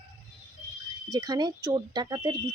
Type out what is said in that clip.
যেখানে চোর ডাকাতের।